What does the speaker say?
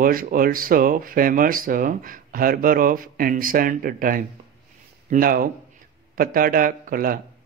Was also famous harbor of ancient time. Now, Pattada Kala.